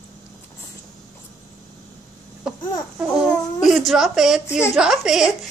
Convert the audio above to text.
Oh, you drop it. You drop it.